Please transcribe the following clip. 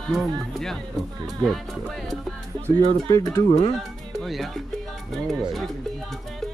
No? Yeah. Okay, good, good, good. So you have a pig too, huh? Oh, yeah. All right.